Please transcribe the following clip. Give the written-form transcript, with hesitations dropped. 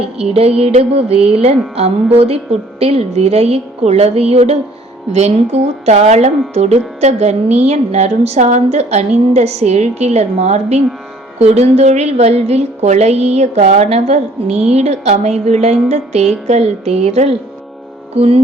இடையிடுபு வேலன் அம்பொதி புட்டில் விரைஇக் குழவியொடு வென்கூ தாளம் தொடுத்த கண்ணியன் நறும்சாந்து அணிந்த சேழ்கிளர் மார்பின் கொடுந்தொழில் வல்வில் கொளைஇய கானவர் நீடு அமைவிளைந்த தேக்கல் தேறல்.